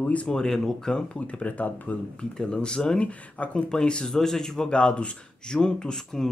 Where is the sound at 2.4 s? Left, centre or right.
Left.